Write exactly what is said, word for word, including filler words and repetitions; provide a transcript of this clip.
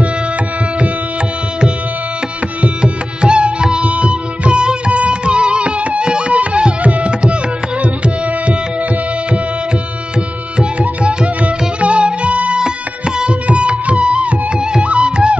(no speech)